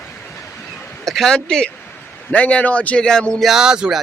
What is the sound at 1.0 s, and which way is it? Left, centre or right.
Speech, centre.